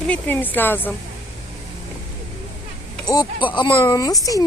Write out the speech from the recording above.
Etmemiz lazım. Hoppa, aman nasıl.